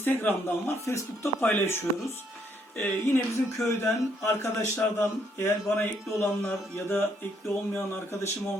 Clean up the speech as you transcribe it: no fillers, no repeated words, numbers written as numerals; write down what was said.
Instagram'dan var. Facebook'ta paylaşıyoruz. Yine bizim köyden arkadaşlardan eğer bana ekli olanlar ya da ekli olmayan arkadaşım.